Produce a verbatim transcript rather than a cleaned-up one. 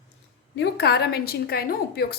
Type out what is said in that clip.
ನೀವು ಖಾರ ಮೆಣಸಿನ್ಕಾಯಿನೂ ಉಪಯೋಗಿಸ್.